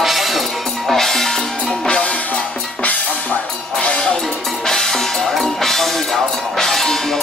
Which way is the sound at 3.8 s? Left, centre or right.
Centre.